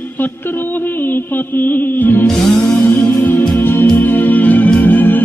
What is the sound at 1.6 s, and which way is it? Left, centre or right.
Music, left.